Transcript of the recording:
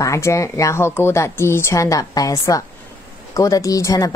拔针，然后勾的第一圈的白色，勾的第一圈的。